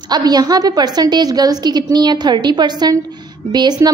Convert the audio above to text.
अब यहाँ पे परसेंटेज गर्ल्स की कितनी है, 30%, बेस।